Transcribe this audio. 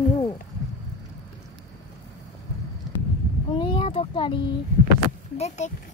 よう。鬼ヤドカリ出て。